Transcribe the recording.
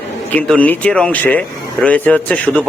কিন্তু নিচের অংশে রয়েছে হচ্ছে শুধু।